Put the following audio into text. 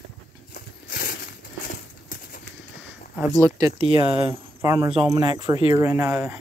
I've looked at the Farmer's Almanac for here in